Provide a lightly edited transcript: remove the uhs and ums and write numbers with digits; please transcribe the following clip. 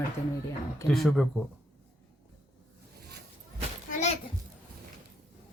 ಮಾಡ್ತೀನಿ ವಿಡಿಯೋನ, okay? Tissue ಬೇಕು. ಅಲ್ಲೈತೆ.